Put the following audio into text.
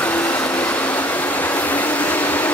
(no speech)